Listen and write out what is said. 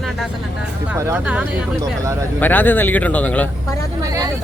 ഉണ്ടാക്കുന്നുണ്ട്. അപ്പൊ അതുകൊണ്ടാണ് ഞങ്ങളിപ്പോ പരാതി നൽകിയിട്ടുണ്ടോ നിങ്ങൾ? പരാതി.